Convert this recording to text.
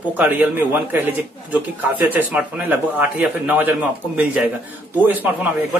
Oppo का Realme 1 कह लीजिए, जो कि काफी अच्छा स्मार्टफोन है, लगभग 8 या फिर 9,000 में आपको मिल जाएगा। तो वो स्मार्टफोन आप एक बार।